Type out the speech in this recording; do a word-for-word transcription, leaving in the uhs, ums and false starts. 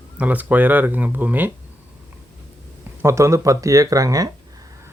நல்லா ஸ்கொயராக இருக்குங்க பூமி. மொத்தம் வந்து பத்து ஏக்கராங்க.